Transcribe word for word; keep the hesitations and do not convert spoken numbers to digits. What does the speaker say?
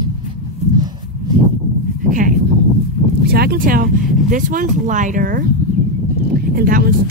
Okay, so I can tell this one's lighter and that one's